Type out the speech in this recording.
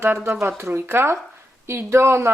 Standardowa trójka i do.